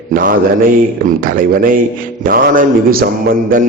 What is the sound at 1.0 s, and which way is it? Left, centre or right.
A man's voice, right.